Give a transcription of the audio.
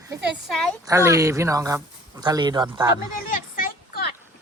ไม่ใช่ไซ ทะเลพี่น้องครับ ทะเลดอนตาล ไม่ได้เรียกไซกอด